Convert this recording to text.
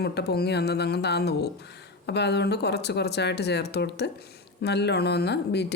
മുട്ട പൊങ്ങി വന്നതങ്ങ് താന്നു പോകും. അപ്പോൾ അതുകൊണ്ട് കുറച്ച് കുറച്ചായിട്ട് ചേർത്ത് കൊടുത്ത് നല്ലോണം ഒന്ന് ബീറ്റ്.